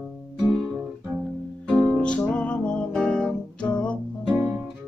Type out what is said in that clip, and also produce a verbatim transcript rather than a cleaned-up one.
Un solo momento.